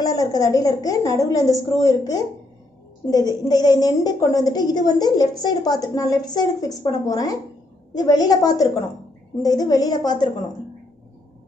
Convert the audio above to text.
கலரில் இருக்கிறது அடியில் இருக்குது, நடுவில் இந்த ஸ்க்ரூ இருக்குது. இந்த இது இந்த இதை இந்த எண்டுக்கு கொண்டு வந்துட்டு இது வந்து லெஃப்ட் சைடு பார்த்து நான் லெஃப்ட் சைடுக்கு ஃபிக்ஸ் பண்ண போகிறேன். இது வெளியில் பார்த்துருக்கணும், இந்த இது வெளியில் பார்த்துருக்கணும்.